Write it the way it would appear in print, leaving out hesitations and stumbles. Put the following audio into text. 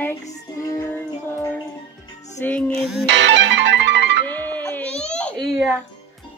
Next to her, sing it with me. Yay. Iya.